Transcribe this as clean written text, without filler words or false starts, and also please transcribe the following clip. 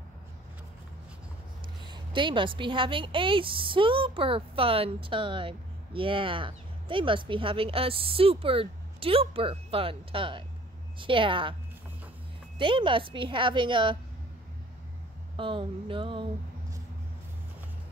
They must be having a super fun time. Yeah. They must be having a super duper fun time. Yeah. They must be having a... Oh no.